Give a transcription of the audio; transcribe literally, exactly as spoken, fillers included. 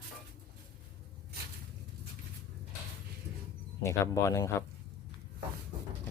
นี่ครับบ่อหนึ่งครับ